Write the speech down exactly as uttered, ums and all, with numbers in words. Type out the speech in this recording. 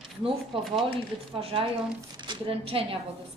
Znów powoli wytwarzając udręczenia wodospadu.